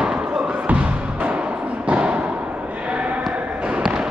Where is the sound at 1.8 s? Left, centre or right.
Right.